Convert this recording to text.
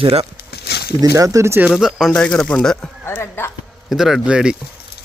തരാം. ഇതിന്റെ അകത്തൊരു ചെറുത് ഉണ്ടായി കിടപ്പുണ്ട്. ഇത് റെഡ് ലേഡി.